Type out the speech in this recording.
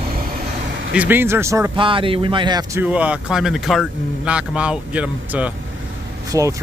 These beans are sort of potty. We might have to climb in the cart and knock them out, get them to flow through.